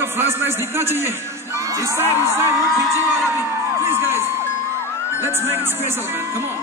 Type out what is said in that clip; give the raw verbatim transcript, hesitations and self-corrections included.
Flash lights दिखना चाहिए। इस साइड, उस साइड, वो पीछे वाला भी। Please guys, let's make it special, man. Come on.